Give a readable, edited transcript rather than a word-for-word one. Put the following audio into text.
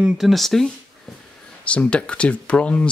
Dynasty. Some decorative bronze.